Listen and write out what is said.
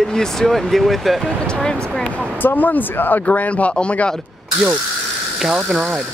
Get used to it and get with it. Get with the times, Grandpa. Someone's a grandpa. Oh my god. Yo, gallop and ride.